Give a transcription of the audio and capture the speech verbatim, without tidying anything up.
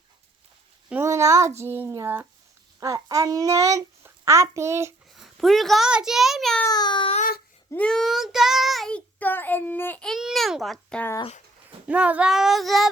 무너지며 않는 앞이 붉어지면 누가 있고 있는 있는 것 같다. 너가.